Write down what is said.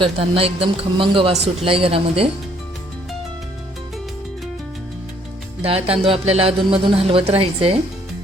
करताना एकदम खमंग वास सुटलाय घरामध्ये. डाळ तांदूळ आपल्याला अधूनमधून हलवत राहायचंय.